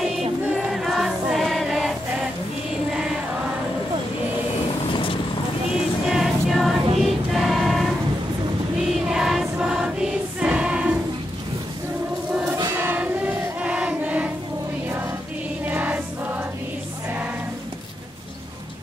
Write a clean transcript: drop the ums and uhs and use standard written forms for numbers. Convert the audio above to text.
Épül a szeretet, ki ne aludjék. Kis gyertya hitem, vigyázva viszem, dugott elő el ne fújja, vigyázva viszem.